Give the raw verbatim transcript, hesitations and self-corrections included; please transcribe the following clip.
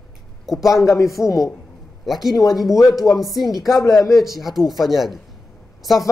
Kupanga mifumo, lakini wajibu wetu wa msingi kabla ya mechi hatuufanyaji. Safari.